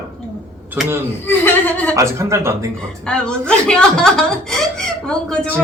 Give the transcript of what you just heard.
저는 아직 한 달도 안 된 것 같아요. 아, 뭔 소리야. 뭔 거짓말.